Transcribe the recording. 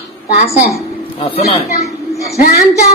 पास है। हाँ सुना है। राम।